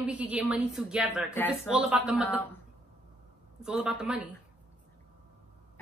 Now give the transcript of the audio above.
We can get money together because it's all about the mother. It's all about the money.